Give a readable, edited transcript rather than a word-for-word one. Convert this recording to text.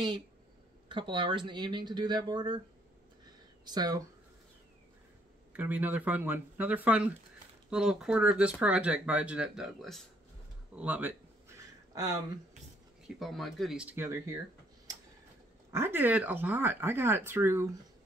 A couple hours in the evening to do that border. So, gonna be another fun one. Another fun little quarter of this project by Jeanette Douglas. Love it. Keep all my goodies together here. I did a lot. I got through.